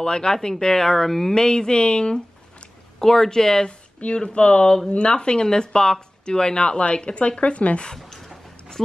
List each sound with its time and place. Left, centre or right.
0.0 s speech: left; by 1.3 s centre
1.3 s speech: left
3.0 s speech: centre
4.1 s speech: left